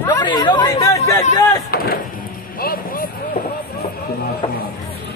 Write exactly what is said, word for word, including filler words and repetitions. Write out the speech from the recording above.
Dobrý, dobrý, běž, běž, běž!